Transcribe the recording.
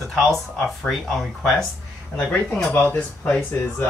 The towels are free on request. And the great thing about this place is